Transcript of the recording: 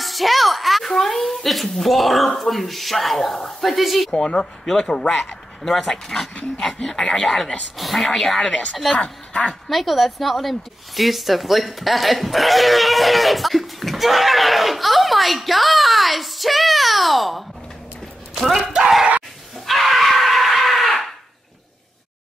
Chill. Crying? It's water from the shower. But did you? Corner, you're like a rat. And the rat's like, I gotta get out of this. I gotta get out of this. Michael, that's not what I'm doing. Do stuff like that. Oh my gosh, chill!